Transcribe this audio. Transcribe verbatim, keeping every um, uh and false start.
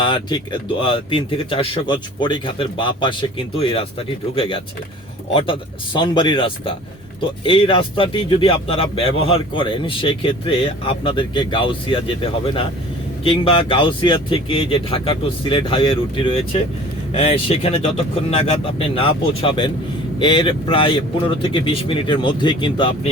ঠিক তিন থেকে চারশো গজ পরে হাতের বা পাশে কিন্তু এই রাস্তাটি ঢুকে গেছে, অর্থাৎ ছনবাড়ির রাস্তা। তো এই রাস্তাটি যদি আপনারা ব্যবহার করেন সেক্ষেত্রে আপনাদেরকে গাউসিয়া যেতে হবে না, কিংবা গাউসিয়া থেকে যে ঢাকা টু সিলেট হাইওয়ে রুটটি রয়েছে সেখানে যতক্ষণ নাগাদ আপনি না পৌঁছাবেন এর প্রায় পনেরো থেকে বিশ মিনিটের মধ্যেই কিন্তু আপনি।